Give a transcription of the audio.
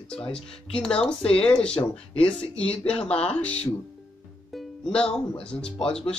Sexuais que não sejam esse hiper macho. Não, a gente pode gostar.